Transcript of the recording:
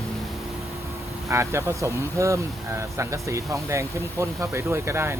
อาจจะผสมเพิ่มสังกะสีทองแดงเข้มข้นเข้าไปด้วยก็ได้